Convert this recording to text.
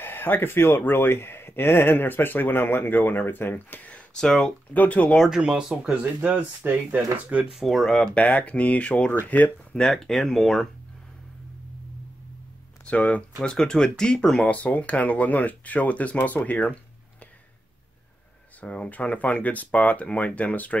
I can feel it really in, especially when I'm letting go and everything. So go to a larger muscle because it does state that it's good for back, knee, shoulder, hip, neck, and more. So let's go to a deeper muscle. Kind of, I'm going to show with this muscle here. So I'm trying to find a good spot that might demonstrate.